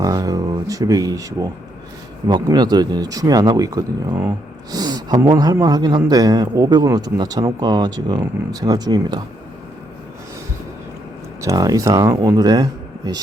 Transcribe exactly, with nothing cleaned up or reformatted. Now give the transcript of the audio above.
아유, 칠백이십오. 이만큼이나 떨어지네. 추매 안 하고 있거든요. 한번 할만하긴 한데 오백 원으로 좀 낮춰놓을까 지금 생각 중입니다. 자, 이상 오늘의.